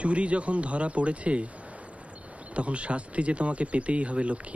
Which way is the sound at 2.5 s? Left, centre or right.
Right.